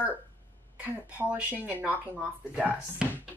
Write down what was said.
Kind of polishing and knocking off the dust.